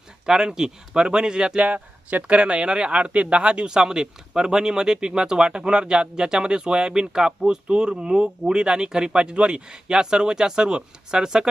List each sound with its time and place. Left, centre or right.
0.3 s speech: centre
1.6 s speech: right
2.2 s speech: right